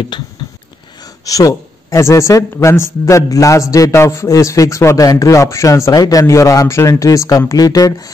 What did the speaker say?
So as I said, once the last date of is fixed for the entry options, right, and your option entry is completed,